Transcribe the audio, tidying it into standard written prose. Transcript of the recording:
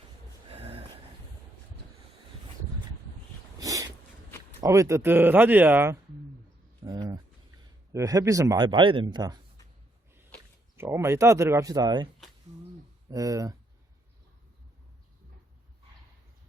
아버지 뜨뜻하지? 예. 햇빛을 많이 봐야 됩니다. 조금만 이따 들어갑시다. 예.